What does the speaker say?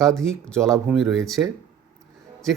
একাধিক জলাভূমি রয়েছে।